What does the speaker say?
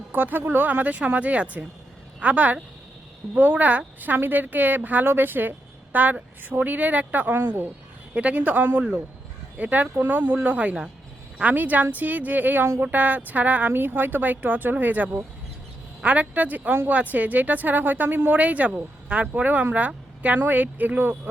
কথাগুলো আমাদের সমাজেই আছে। আবার বউরা স্বামীদেরকে ভালোবেসে তার শরীরের একটা অঙ্গ, এটা কিন্তু অমূল্য, এটার কোনো মূল্য হয় না। আমি জানছি যে এই অঙ্গটা ছাড়া আমি হয়তো বা একটু অচল হয়ে যাব। আর একটা যে অঙ্গ আছে যেটা ছাড়া হয়তো আমি মরেই যাব, তারপরেও আমরা কেন এগুলো।